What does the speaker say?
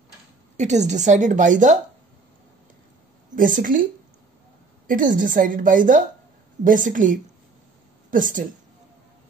It is decided by the basically pistil.